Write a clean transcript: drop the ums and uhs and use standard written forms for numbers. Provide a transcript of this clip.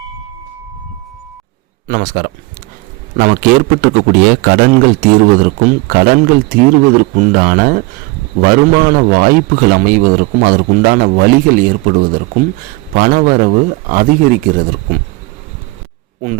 நமஸ்காரம். நமக்கு ஏற்பட்டிருக்கக்கூடிய கடன்கள் தீர்வதற்கும், கடன்கள் தீர்வதற்குண்டான வருமான வாய்ப்புகள் அமைவதற்கும், அதற்குண்டான வழிகள் ஏற்படுவதற்கும், பணவரவு அதிகரிக்கிறதற்கும்.